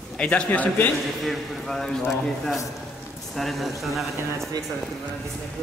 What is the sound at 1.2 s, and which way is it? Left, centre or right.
A man's voice, centre.